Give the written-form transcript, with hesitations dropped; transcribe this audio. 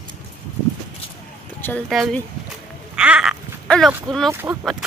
तो चलते हैं अभी। नको नको मत।